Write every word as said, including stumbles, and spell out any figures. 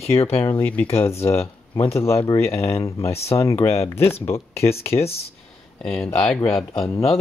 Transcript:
Here apparently because uh, went to the library and my son grabbed this book, Kiss Kiss, and I grabbed another.